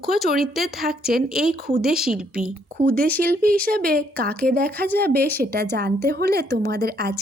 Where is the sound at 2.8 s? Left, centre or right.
Right.